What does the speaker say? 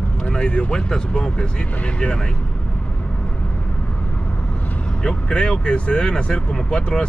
Bueno, ahí dio vuelta, supongo que sí, también llegan ahí. Yo creo que se deben hacer como 4 horas.